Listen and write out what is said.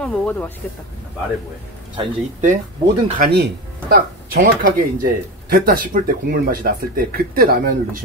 먹어도 맛있겠다. 말해 뭐해. 자, 이제 이때 모든 간이 딱 정확하게 이제 됐다 싶을 때, 국물 맛이 났을 때 그때 라면을 넣으시면.